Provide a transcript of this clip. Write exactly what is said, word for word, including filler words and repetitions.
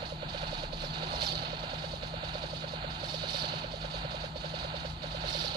(no speech)